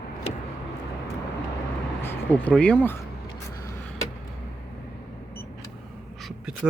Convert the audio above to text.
По проємах, щоб підтвердити.